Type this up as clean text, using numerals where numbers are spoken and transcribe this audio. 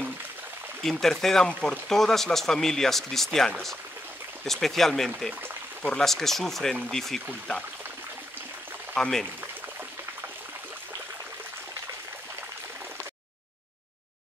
Intercedan por todas las familias cristianas, especialmente por las que sufren dificultad. Amén.